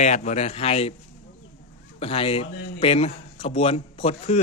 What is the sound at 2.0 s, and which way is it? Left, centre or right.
A man's voice, centre.